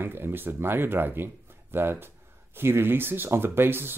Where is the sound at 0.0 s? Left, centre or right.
Right.